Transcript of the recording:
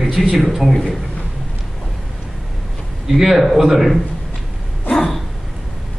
진실로 통일돼요. 이게 오늘.